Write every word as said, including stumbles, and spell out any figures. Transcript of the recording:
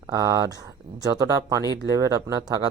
আর যতটা পানির লেভেল আপনার থাকা।